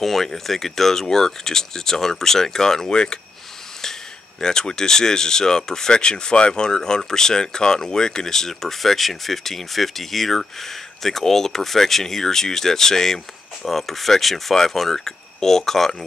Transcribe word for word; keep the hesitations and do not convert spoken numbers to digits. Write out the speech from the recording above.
Point. I think it does work. Just it's a hundred percent cotton wick. That's what this is. It's a Perfection five hundred, hundred percent cotton wick, and this is a Perfection fifteen fifty heater. I think all the Perfection heaters use that same uh, Perfection five hundred all cotton.